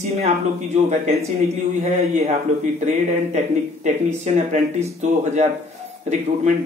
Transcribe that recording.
में आप लोग की जो वैकेंसी निकली हुई है ये है आप लोग की trade and technician apprentice 2000 recruitment.